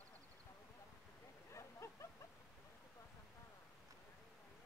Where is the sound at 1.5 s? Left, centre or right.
Left.